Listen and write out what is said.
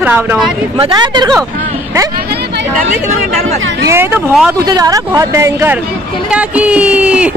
खराब ना हो। मजा आया तेरे को? हैं? ये तो बहुत ऊंचा जा रहा, बहुत भयंकर। क्या की।